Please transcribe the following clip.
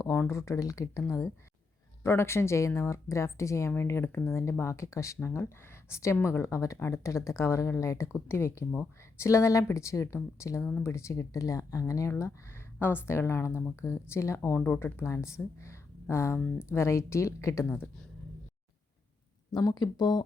On റൂട്ടഡിൽ കിട്ടുന്നത്. Production ചെയ്യുന്നവർ graft ചെയ്യാൻ വേണ്ടി എടുക്കുന്നതിന്റെ ബാക്കി കഷ്ണങ്ങൾ, സ്റ്റെമ്മുകൾ അവർ അടുത്തടുത്ത കവറുകളിലായിട്ട് കുത്തി വയ്ക്കുമ്പോൾ ചിലതെല്ലാം പിടിച്ച് കിട്ടും, ചിലതൊന്നും പിടിച്ച് കിട്ടില്ല. അങ്ങനെയുള്ള അവസ്ഥകളിലാണ് നമുക്ക് ചില on rooted plants വെറൈറ്റിയിൽ കിട്ടുന്നത്. നമുക്കിപ്പോൾ.